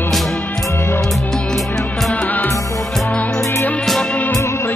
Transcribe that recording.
ក្នុងភៀងត្រាពួកផងរៀមស្លុត។